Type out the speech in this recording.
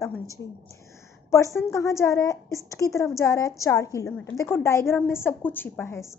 होनी चाहिए। पर्सन कहाँ जा रहा है? ईस्ट की तरफ जा रहा है 4 किलोमीटर। देखो डायग्राम में सब कुछ छिपा है।